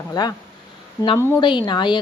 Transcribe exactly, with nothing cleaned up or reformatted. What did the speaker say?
நம்முடை நாயகன்.